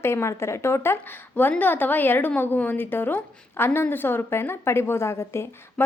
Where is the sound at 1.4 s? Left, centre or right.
Left.